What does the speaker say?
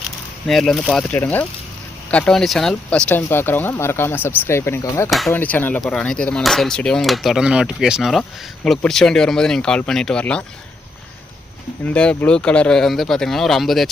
நேரில் வந்து பார்த்துட்டு எடுங்க. கட்டவண்டி channel first time பார்க்குறவங்க மறக்காமல் சப்ஸ்கிரைப் பண்ணிக்கோங்க. கட்டவண்டி சேனலில் போகிற அனைத்து விதமான சேல்ஸ் வீடியோ உங்களுக்கு தொடர்ந்து நோட்டிஃபிகேஷன் வரும். உங்களுக்கு பிடிச்ச வண்டி வரும்போது நீங்கள் கால் பண்ணிவிட்டு வரலாம். இந்த ப்ளூ கலர் வந்து பார்த்திங்கன்னா ஒரு 50.